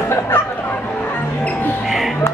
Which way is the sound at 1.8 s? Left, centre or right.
Centre.